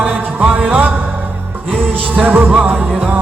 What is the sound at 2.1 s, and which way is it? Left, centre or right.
Music, right.